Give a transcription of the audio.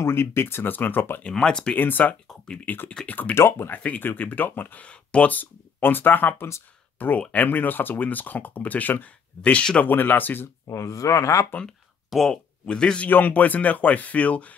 Really big team that's going to drop out. It might be Inter, it could be Dortmund. I think it could be Dortmund. But once that happens, bro, Emery knows how to win this competition. They should have won it last season. Well, that happened. But with these young boys in there who I feel